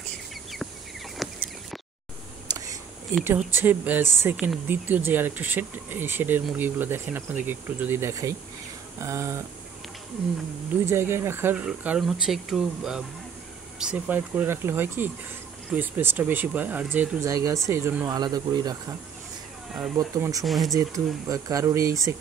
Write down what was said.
এটা হচ্ছে দ্বিতীয় যে আরেকটা শেড, এই শেডের মুরগিগুলো দেখেন, আপনাদেরকে একটু যদি দেখাই। দুই জায়গায় রাখার কারণ হচ্ছে একটু সেপারেট করে রাখলে হয় কি একটু স্পেসটা বেশি পায়, আর যেহেতু জায়গা আছে এই জন্য আলাদা করেই রাখা। আর বর্তমান সময়ে যেহেতু কারোর এই